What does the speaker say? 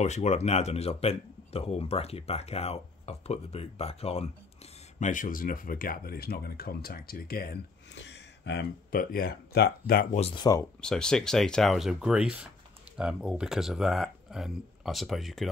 Obviously what I've now done is I've bent the horn bracket back out, I've put the boot back on, made sure there's enough of a gap that it's not going to contact it again. But yeah, that was the fault. So 6-8 hours of grief, all because of that. And I suppose you could